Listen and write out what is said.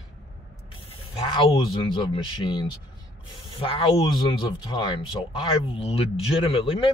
Thousands of machines, thousands of times. So I've legitimately,